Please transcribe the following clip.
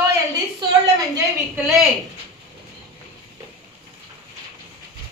LD sold म्हणजे विकले.